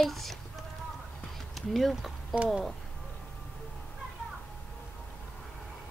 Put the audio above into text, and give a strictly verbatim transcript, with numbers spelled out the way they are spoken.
Nuke all.